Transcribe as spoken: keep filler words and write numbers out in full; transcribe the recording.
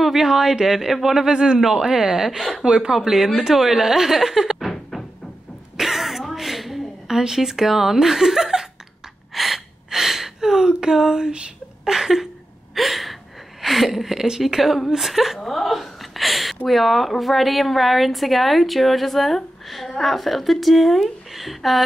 We'll be hiding. If one of us is not here, we're probably in the toilet. And she's gone. Oh gosh. Here she comes. Oh. We are ready and raring to go. Georgia's there. Outfit of the day. Uh,